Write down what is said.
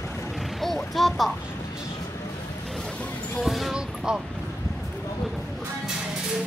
오, 찾았다. Don't Look Up.